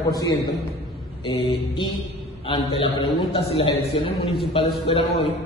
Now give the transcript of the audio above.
Por ciento, y ante la pregunta si las elecciones municipales fueran hoy,